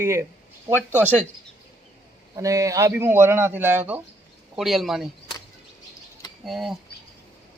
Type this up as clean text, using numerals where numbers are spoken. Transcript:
પોચ તો હશે જ. અને આ બી હું વરણાથી લાવ્યો હતો, ખોડિયાલમાંની. એ.